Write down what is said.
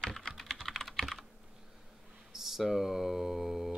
So.